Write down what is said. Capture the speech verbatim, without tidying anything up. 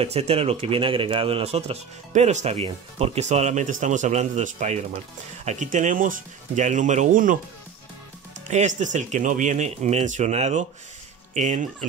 Etcétera, lo que viene agregado en las otras. Pero está bien, porque solamente estamos hablando de Spider-Man. Aquí tenemos ya el número uno. Este es el que no viene mencionado en